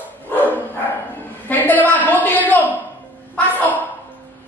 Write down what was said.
Kayong dalawa, go to your room! Pasok!